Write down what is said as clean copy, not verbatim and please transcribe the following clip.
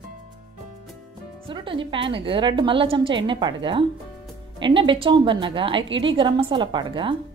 ಸುರುಟೊಂಜಿ ಪ್ಯಾನ್ಗ್ ರಡ್ಡ್ ಮಲ್ಲ ಚಮಚ ಎಣ್ಣೆ ಪಾಡ್ಗ. ಎಣ್ಣೆ ಬೆಚ್ಚ ಬನ್ನಾಗ ಐಕ್ ಇಡೀ ಗರಂ ಮಸಾಲ ಪಾಡ್ಗ.